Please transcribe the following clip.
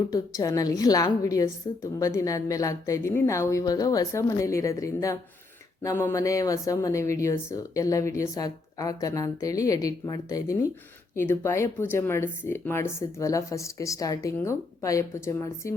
YouTube ಚಾನಲ್ಗೆ long videos ತುಂಬ ದಿನ ಆದಮೇಲೆ ಹಾಕ್ತಾಯಿದ್ದೀನಿ. ನಾವು ಇವಾಗ ಹೊಸ ಮನೇಲಿರೋದ್ರಿಂದ ನಮ್ಮ ಮನೆ ಹೊಸ ಮನೆ ವಿಡಿಯೋಸು ಎಲ್ಲ ವಿಡಿಯೋಸ್ ಹಾಕೋಣ ಅಂತೇಳಿ ಎಡಿಟ್ ಮಾಡ್ತಾಯಿದ್ದೀನಿ. ಇದು ಪಾಯ ಪೂಜೆ ಮಾಡಿಸಿದ್ವಲ್ಲ ಫಸ್ಟ್ಗೆ ಸ್ಟಾರ್ಟಿಂಗು ಪಾಯ ಪೂಜೆ ಮಾಡಿಸಿ.